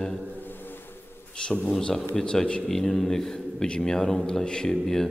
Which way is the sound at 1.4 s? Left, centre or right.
Left.